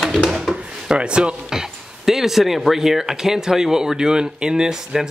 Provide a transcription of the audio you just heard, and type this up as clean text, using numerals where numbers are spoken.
All right, so Dave is sitting up right here. I can't tell you what we're doing in this.